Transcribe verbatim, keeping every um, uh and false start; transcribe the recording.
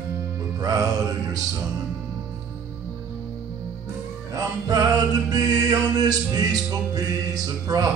We're proud of your son. And I'm proud to be on this peaceful piece of property.